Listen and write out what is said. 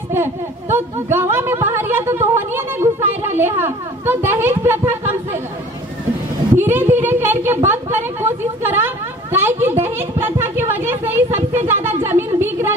तो गाँव में बाहरिया तो तोहनिया ने घुसाए रहे हा। तो दहेज प्रथा कम से धीरे धीरे करके बंद करे कोशिश करा, काहे कि दहेज प्रथा के वजह से ही सबसे ज्यादा जमीन बिक रहा।